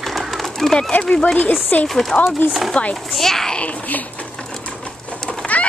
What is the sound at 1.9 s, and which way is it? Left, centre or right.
Speech, centre.